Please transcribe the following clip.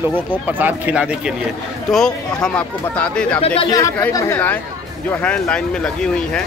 लोगों को प्रसाद खिलाने के लिए। तो हम आपको बता दें, आप देखिए कई महिलाएं जो हैं लाइन में लगी हुई हैं।